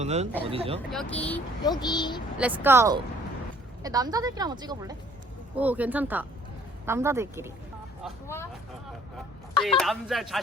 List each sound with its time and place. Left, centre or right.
0.0 s speech: right
0.9 s speech: centre
2.4 s speech: centre
8.0 s speech: centre
9.6 s speech: centre